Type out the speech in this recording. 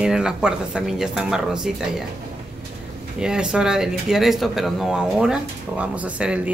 Miren, las puertas también ya están marroncitas ya. Ya es hora de limpiar esto, pero no ahora. Lo vamos a hacer el día.